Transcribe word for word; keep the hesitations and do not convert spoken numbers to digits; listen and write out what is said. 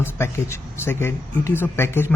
Package. Second, it is a package.